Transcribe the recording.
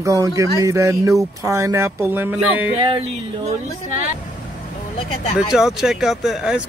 Going to give me that new pineapple lemonade. You barely notice that. Oh, look at that. Did you all check out the ice